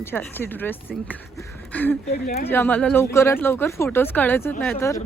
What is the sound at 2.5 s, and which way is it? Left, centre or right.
Speech, centre.